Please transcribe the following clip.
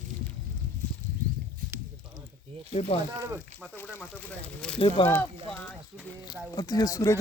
हे पहा, हे पहा, अतिशय सुरेख.